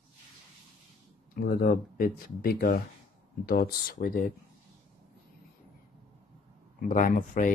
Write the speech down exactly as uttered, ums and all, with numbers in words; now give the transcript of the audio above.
A little bit bigger dots with it, but I'm afraid.